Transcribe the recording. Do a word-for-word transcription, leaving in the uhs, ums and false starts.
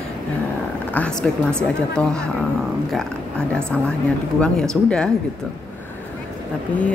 Uh, ah spekulasi aja toh, uh, nggak ada salahnya dibuang ya sudah gitu. Tapi.